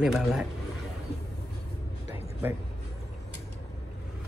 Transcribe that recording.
Này vào lại. Đây các bạn.